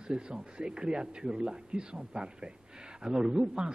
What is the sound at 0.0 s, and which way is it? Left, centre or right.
Speech, centre.